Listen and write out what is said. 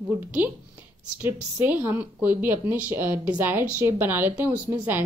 Would की strips से हम कोई भी अपने डिजायर्ड शेप बना लेते हैं, उसमें सैंड।